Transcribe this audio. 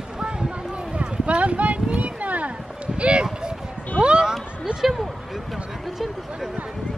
Бамбанина! О, зачем? Зачем ты?